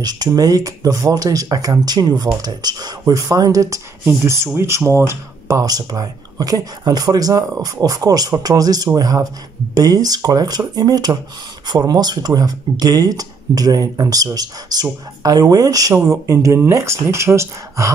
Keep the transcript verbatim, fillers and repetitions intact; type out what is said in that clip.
To make the voltage a continuous voltage. We find it in the switch mode power supply. Okay, and for example, of course, for transistor we have base, collector, emitter. For MOSFET we have gate, drain, and source. So I will show you in the next lectures.